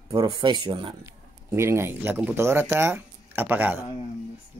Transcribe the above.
Professional. Miren ahí, la computadora está apagada.